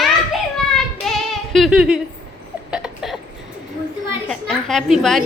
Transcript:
Happy birthday. Happy birthday.